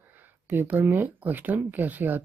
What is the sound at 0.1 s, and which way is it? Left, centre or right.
Speech, right.